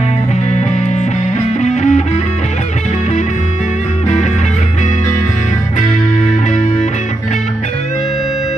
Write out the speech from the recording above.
(no speech)